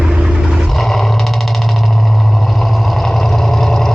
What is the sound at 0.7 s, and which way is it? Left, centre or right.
Roar, centre.